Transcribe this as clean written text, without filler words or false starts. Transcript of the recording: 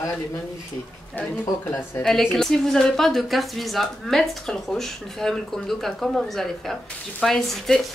Elle est magnifique. Elle est trop classe. Elle est. Si vous n'avez pas de carte Visa, ما تتقلقوش، نفهم لكم دوكا comment vous allez faire. J'ai pas hésité.